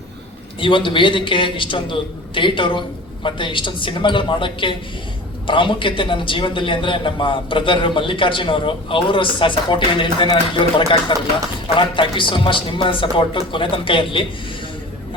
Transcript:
ಈ ಒಂದು ವೇದಿಕೆ, ಇಷ್ಟೊಂದು ಥಿಯೇಟರು ಮತ್ತು ಇಷ್ಟೊಂದು ಸಿನಿಮಾಗಳು ಮಾಡೋಕ್ಕೆ ಪ್ರಾಮುಖ್ಯತೆ ನನ್ನ ಜೀವನದಲ್ಲಿ ಅಂದರೆ ನಮ್ಮ ಬ್ರದರ್ ಮಲ್ಲಿಕಾರ್ಜುನ್ ಅವರು. ಅವರ ಸಪೋರ್ಟ್ ಇಲ್ಲದೆ ನಾನು ಇಲ್ಲಿವರೆಗೆ ಬರೋಕ್ಕಾಗ್ತಾ ಇರಲಿಲ್ಲ. ಅಣ್ಣ, thank you so much. ನಿಮ್ಮ ಸಪೋರ್ಟು ಕೊನೆ ತನಕ ಇರಲಿ.